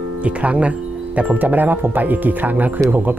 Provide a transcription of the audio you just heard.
อีกครั้งนะแต่ผมจำไม่ได้ว่าผมไปอีกกี่ครั้งนะคือผมก็